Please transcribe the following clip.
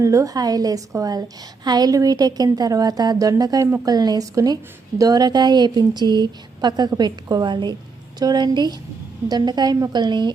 Oil వేసుకోవాలి. Oil వీటెక్కిన తర్వాత దొండకాయ ముక్కలను వేసుకుని దోరగా వేపించి పక్కకు పెట్టుకోవాలి. చూడండి, దొండకాయ ముక్కల్ని.